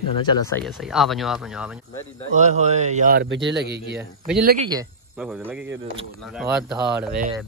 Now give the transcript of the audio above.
نہ، نہ، چلو صحیح ہے، صحیح ہے۔ آ ونڄو، آ ونڄو، آ ونڄو۔ اوئے ہوئے یار، بجلی لڳی ڳئی ہے، بجلی لڳی ڳئی ہے۔ واہ دھاڑ وے۔